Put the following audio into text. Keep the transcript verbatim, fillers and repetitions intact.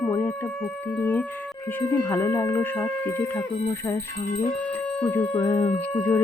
মনে একটা ভক্তি নিয়ে ভীষণই ভালো লাগলো সব কিছু ঠাকুরমশাইয়ের সঙ্গে পুজো পুজোর।